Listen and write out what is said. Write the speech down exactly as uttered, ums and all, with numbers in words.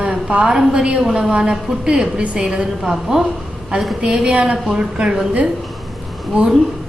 பாரம்பரிய உணவான புட்டு எப்படி செய்கிறதுன்னு பார்ப்போம். அதுக்கு தேவையான பொருட்கள் வந்து ஒன்.